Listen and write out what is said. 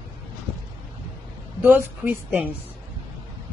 Those Christians.